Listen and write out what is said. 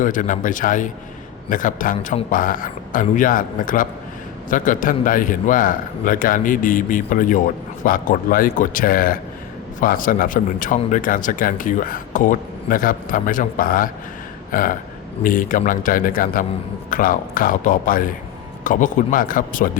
อร์จะนำไปใช้ นะครับทางช่องป๋าอนุญาตนะครับ ถ้าเกิดท่านใดเห็นว่ารายการนี้ดีมีประโยชน์ ฝากกดไลค์กดแชร์ ฝากสนับสนุนช่องด้วยการสแกน QR Code นะครับทำให้ช่องป๋า มีกำลังใจในการทำข่าวต่อไป ขอบพระคุณมากครับ สวัสดี